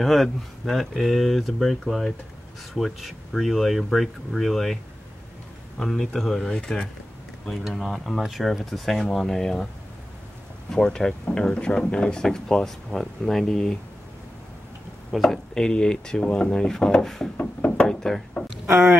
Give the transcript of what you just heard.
Hood, that is the brake light switch relay, your brake relay underneath the hood right there. Believe it or not, I'm not sure if it's the same on a 4Tech or truck 96 plus, but 90, what is it, 88 to 95 right there. Alright.